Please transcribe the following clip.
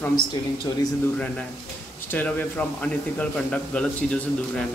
From stealing, चोरी से दूर रहना है। Stay away from unethical conduct, गलत चीज़ों से दूर रहना।